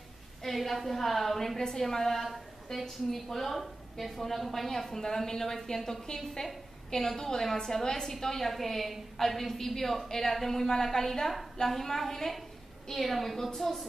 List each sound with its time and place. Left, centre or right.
0.4 s a woman's voice: centre